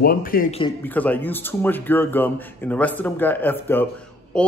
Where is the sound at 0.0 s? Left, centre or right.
Left.